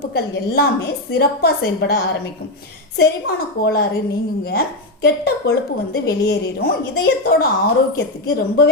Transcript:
உறுப்புகள் எல்லாமே சிறப்பாக செயல்பட ஆரம்பிக்கும். செரிமான கோளாறு நீங்குங்க. கெட்ட கொழுப்பு வந்து வெளியேறிடும். இதயத்தோட ஆரோக்கியத்துக்கு ரொம்பவே